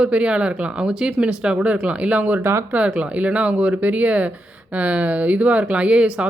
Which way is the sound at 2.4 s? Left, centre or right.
Right.